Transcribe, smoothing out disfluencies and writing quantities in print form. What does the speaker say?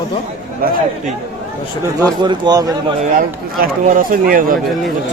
কত? 62। জোর করে কোয়া যাবে না ভাই, আর কাস্টমার আছে, নিয়ে যাবে। নিয়ে যাবে।